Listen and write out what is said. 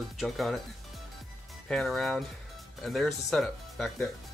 Junk on it. Pan around, and there's the setup back there.